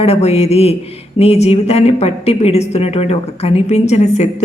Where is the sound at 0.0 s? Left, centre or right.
Left.